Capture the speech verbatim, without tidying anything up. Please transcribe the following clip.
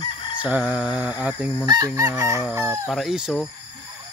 Sa ating munting uh, paraiso.